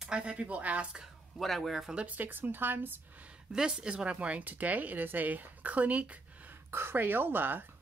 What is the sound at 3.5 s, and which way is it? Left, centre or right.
Speech, centre.